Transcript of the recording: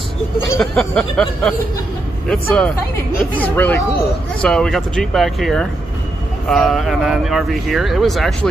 It's really cool. So we got the Jeep back here, and then the RV here. It was actually